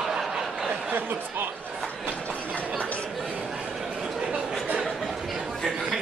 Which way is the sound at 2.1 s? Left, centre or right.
Left.